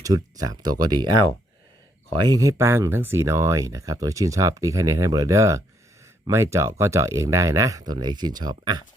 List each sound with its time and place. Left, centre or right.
0.0 s speech: centre
1.0 s speech: right
2.1 s speech: centre